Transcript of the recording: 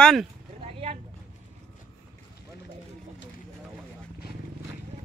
Man.